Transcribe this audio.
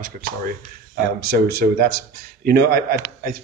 Sorry. So that's, you know, I